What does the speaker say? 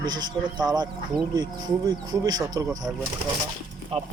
বিশেষ করে তারা খুবই খুবই খুবই সতর্ক থাকবেন, কেননা।